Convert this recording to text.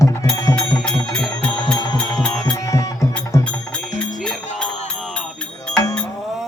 நீ ஜீர்ணாபி.